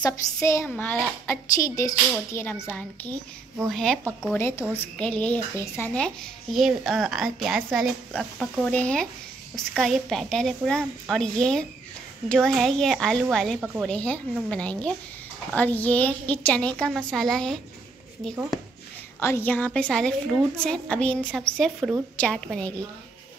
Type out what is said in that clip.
सबसे हमारा अच्छी डिश जो होती है रमज़ान की वो है पकोड़े। तो उसके लिए ये बेसन है, ये प्याज वाले पकोड़े हैं, उसका ये बैटर है पूरा। और ये जो है ये आलू वाले पकोड़े हैं, हम लोग बनाएंगे। और ये चने का मसाला है देखो। और यहाँ पे सारे फ्रूट्स हैं, अभी इन सब से फ्रूट चाट बनेगी।